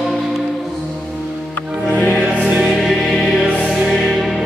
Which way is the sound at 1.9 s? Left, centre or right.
Left.